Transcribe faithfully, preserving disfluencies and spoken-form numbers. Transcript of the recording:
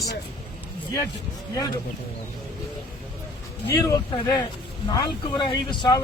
Gate ಎರಡು ನೀರು ಹೋಗ್ತಾ ಇದೆ. ನಾಲ್ಕೂವರೆ ಐದು ಸಾವಿರ.